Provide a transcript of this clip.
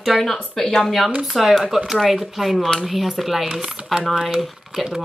Donuts but yum yum. So I got Dre the plain one, he has the glaze, and I get the one.